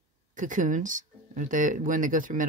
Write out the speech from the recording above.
cocoons, when they go through